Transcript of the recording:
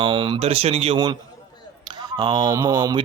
दर्शन घेऊन.